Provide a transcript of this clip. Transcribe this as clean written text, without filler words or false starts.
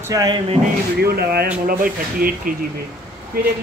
अच्छा है, मैंने ये वीडियो लगाया मौला भाई 38 kg पे। फिर एक।